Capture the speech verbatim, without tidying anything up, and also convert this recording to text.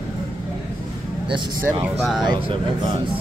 This is seventy-five. seventy-five.